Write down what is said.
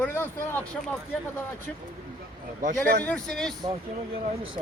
Öğleden sonra akşam 6'ya kadar açık. Başkan, Gelebilirsiniz. Mahkeme gene aynı.